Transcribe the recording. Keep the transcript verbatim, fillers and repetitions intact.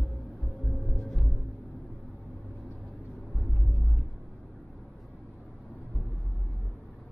(no speech)